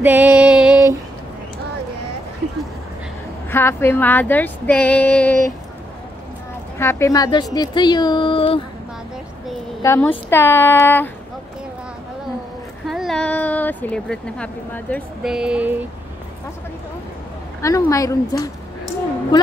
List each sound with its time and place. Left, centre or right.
0.0 s music: centre
3.4 s speech: centre
6.8 s a woman's voice: centre
9.8 s speech: centre
12.8 s speech: centre
17.6 s speech: centre